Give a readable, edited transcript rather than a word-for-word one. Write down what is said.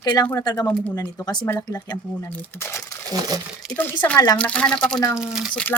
Kailangan ko na talaga mamuhunan nito kasi malaki-laki ang puhunan nito. Oo. Itong isa nga lang, nakahanap ako ng supply.